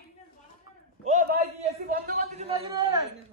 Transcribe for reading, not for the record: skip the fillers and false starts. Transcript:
ও ভাই, কি এসি বন্ধ করে দিলি নাকি রে?